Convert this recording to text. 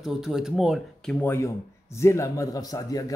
אותו אתמול כמו היום. זה למד רב סעדיה.